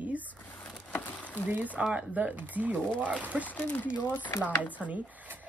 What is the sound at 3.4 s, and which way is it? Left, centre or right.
Speech, left.